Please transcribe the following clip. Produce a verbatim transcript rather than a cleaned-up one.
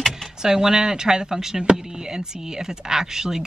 So I wanna try the Function of Beauty and see if it's actually